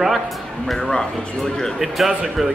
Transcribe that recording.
Rock? I'm ready to rock. Looks really good. It does look really